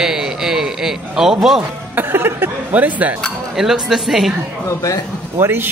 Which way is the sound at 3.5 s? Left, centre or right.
Centre.